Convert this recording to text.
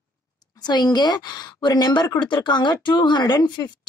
So இங்கே ஒரு number கொடுத்துருக்காங்க 250.